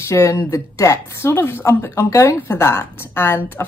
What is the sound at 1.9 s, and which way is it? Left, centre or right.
Speech, left.